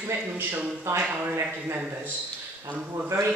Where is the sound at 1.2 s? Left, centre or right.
Right.